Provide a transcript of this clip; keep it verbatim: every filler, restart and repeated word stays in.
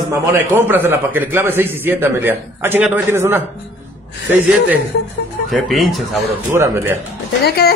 Mamona, cómprasela para que le clave seis y siete, Amelia. Ah, chingada, todavía tienes una. seis siete. Qué pinche sabrosura, Amelia. Tenía que